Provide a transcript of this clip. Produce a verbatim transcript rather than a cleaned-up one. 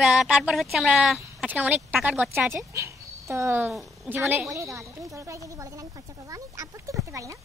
তারপর হচ্ছে আমরা আজকে অনেক টাকার গচ্চা আছে তো জীবনে। বলে দেওয়া, তুমি জোর করে যদি বলো যে আমি খরচা করবো, আমি আপত্তি করতে পারি না।